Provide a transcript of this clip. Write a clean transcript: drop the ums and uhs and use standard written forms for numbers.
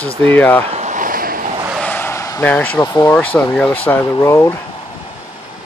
This is the National Forest on the other side of the road.